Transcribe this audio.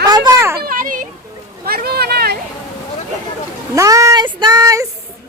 পারবা? পারবো মনে হয়। Nice, nice.